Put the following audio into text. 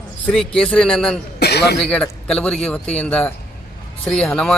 ಶ್ರೀ ಕೇಸರಿ ನಂದನ್ ಯುವ ಬ್ರಿಗೇಡ್ ಕಲಬುರಗಿ ವತಿಯಿಂದ ಶ್ರೀ ಹನುಮಾನ್.